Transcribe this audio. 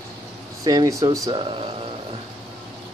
Sammy Sosa.